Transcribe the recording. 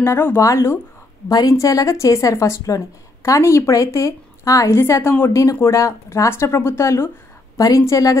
ఉన్నారో వాళ్ళు భరించేలాగా చేశారు ఫస్ట్లోనే. కానీ ఇప్పుడైతే ఆ 5% వడ్డీని కూడా రాష్ట్ర ప్రభుత్వాలు భరించేలాగా.